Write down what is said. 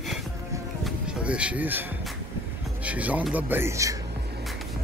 So there she is. She's on the beach.